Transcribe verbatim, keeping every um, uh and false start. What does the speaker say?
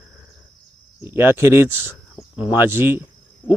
याखेरीज माजी.